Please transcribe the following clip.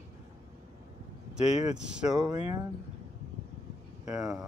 David Sylvian? Yeah.